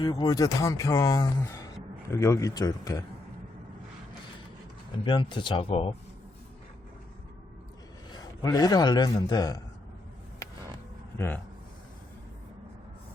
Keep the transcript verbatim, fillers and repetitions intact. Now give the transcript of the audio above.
그리고 이제 다음 편 여기 여기 있죠. 이렇게 ambient 작업 원래 이래 하려 했는데, 예.